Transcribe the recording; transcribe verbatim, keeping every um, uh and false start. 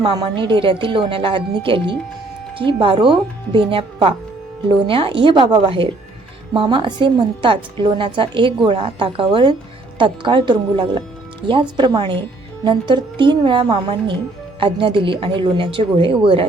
मामांनी डेऱ्यातील लोण्याला आज्ञा केली की, बारो बेन्याप्पा, लोण्या ये बाबा बाहेर. मामा असे म्हणताच लोण्याचा एक गोळा ताकावर तत्काळ तरंगू लागला. याचप्रमाणे नंतर तीन वेळा मामांनी आज्ञा दिली आणि लोण्याचे गोळे वर आले.